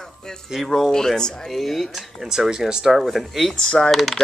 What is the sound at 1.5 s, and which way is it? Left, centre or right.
Speech, centre.